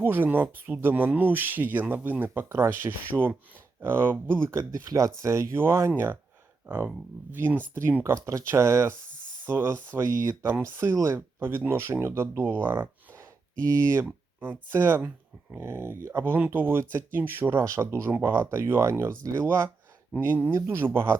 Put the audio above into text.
Пригожину обсудимо. Ну, ще є новини покраще, що велика дефляція юаня, він стрімко втрачає свої там сили по відношенню до долара. І це обґрунтовується тим, що Раша дуже багато юаню злила, не дуже багато.